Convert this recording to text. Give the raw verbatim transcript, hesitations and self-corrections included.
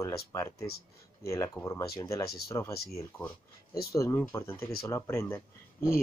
Las partes de la conformación de las estrofas y del coro. Esto es muy importante que esto lo aprendan y.